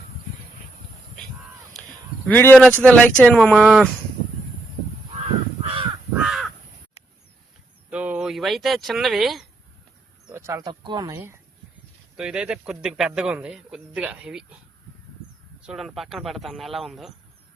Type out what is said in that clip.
Video నచ్చితే like చేయండి మామా. సో ఇవైతే చిన్నవి, చాలా తక్కువ ఉన్నాయి. సో ఇదైతే కొద్దిగా పెద్దగా ఉంది, కొద్దిగా హెవీ. చూడండి పక్కన పెడతాను ఎలా ఉందో.